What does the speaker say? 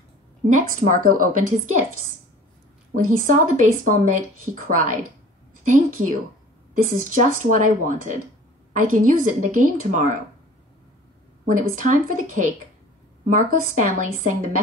Next, Marco opened his gifts. When he saw the baseball mitt, he cried, "Thank you! This is just what I wanted. I can use it in the game tomorrow." When it was time for the cake, Marco's family sang the